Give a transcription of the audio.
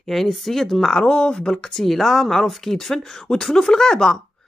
يعني السيد معروف بالقتيله، معروف كيدفن، ودفنوا في الغابة.